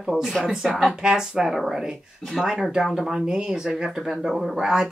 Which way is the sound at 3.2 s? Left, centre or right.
Centre.